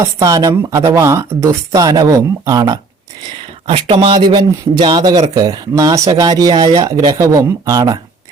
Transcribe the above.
സ്ഥാനം അഥവാ ദുസ്ഥാനവും ആണ്. അഷ്ടമാധിപൻ ജാതകർക്ക് നാശകാരിയായ ഗ്രഹവും ആണ്.